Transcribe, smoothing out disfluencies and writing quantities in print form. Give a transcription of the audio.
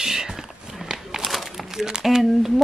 And